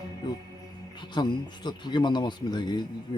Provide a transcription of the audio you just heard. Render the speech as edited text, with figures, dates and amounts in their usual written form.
요 두 칸 숫자 두 개만 남았습니다. 이게.